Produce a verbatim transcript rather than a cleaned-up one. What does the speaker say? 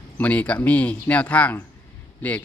มื้อนี้ก็มีแนวทาง เลข